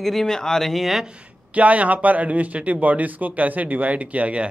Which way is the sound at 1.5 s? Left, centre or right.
Right.